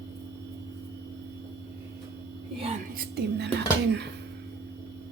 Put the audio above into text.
Yan, steam na natin.